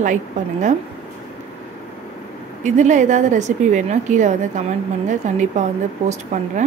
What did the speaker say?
Like பண்ணுங்கள். இதில் ஏதாவது ரெசிபி வேணும்னா கீழே வந்து கமெண்ட் பண்ணுங்கள், கண்டிப்பாக வந்து போஸ்ட் பண்ணுறேன்.